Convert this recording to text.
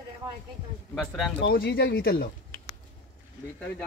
बस रहने दो। पाँव जी जाए भीतर लो। भीतर।